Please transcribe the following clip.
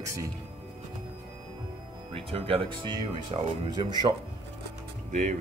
Retail Galaxy, which is our museum shop. Today.